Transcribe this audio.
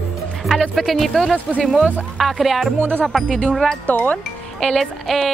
A los pequeñitos los pusimos a crear mundos a partir de un ratón. Él es